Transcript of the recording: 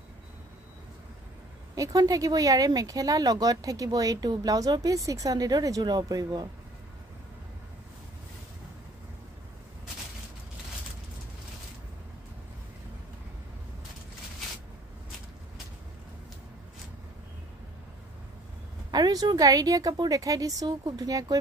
এইখন থাকিব ইয়াৰে মেখেলা, লগত থাকিব এইটো ব্লাউজৰ পিচ। 600ত এযোৰ ল'ব পাৰিব। আৰু এযোৰ গাড়ী দিয়া কাপোৰ দেখাই দিছোঁ, খুব ধুনীয়াকৈ।